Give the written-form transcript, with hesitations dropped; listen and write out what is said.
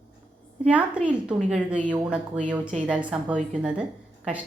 രാത്രിയിൽ തുണി കഴുകുകയോ ഉണക്കുകയോ ചെയ്താൽ സംഭവിക്കുന്നത്.